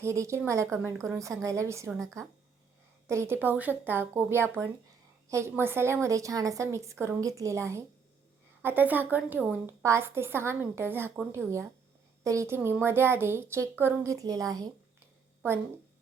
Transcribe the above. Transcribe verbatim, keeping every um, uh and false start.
हे देखील मला कमेंट करून सांगायला विसरू नका. तर इथे पाहू शकता कोबी आपण हे मसाल्यामध्ये छान असा मिक्स करून घेतलेला आहे. आता झाकण ठेवून पाच ते सहा मिनटं झाकून ठेवूया. तर इथे मी मध्ये आधे चेक करून घेतलेला आहे, पण.